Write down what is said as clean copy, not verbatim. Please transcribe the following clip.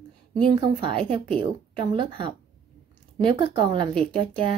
nhưng không phải theo kiểu trong lớp học. Nếu các con làm việc cho cha.